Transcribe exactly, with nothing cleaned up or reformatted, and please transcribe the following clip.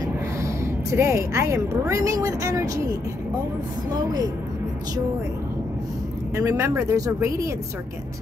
Today, I am brimming with energy and overflowing with joy. And remember, there's a radiant circuit.